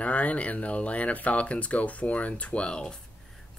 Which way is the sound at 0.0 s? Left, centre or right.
Left.